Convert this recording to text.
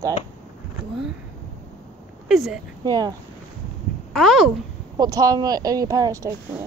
Day. What? Is it? Yeah. Oh! What time are your parents taking you?